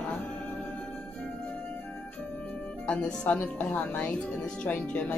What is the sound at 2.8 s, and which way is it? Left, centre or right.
Speech, left.